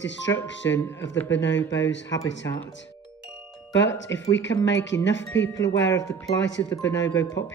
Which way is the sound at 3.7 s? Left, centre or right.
Left.